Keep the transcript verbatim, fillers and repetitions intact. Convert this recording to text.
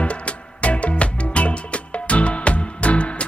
(no speech)